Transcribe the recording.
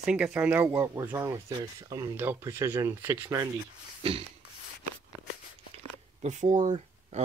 Think I found out what was wrong with this Dell Precision 690. Before,